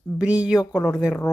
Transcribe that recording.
Brillo color de rosa.